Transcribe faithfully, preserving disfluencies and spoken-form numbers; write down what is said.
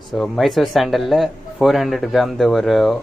So Mysore சாண்டலில் four hundred கிராம்து ஒரு.